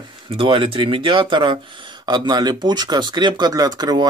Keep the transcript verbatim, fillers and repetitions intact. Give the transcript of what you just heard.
Два или три медиатора, одна липучка, скрепка для открывания.